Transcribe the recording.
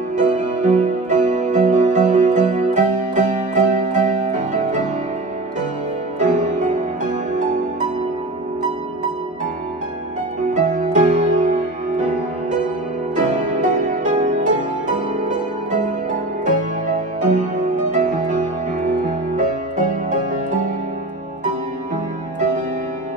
(no speech)